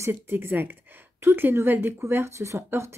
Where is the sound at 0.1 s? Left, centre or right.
Right.